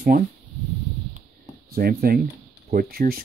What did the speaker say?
One, same thing, put your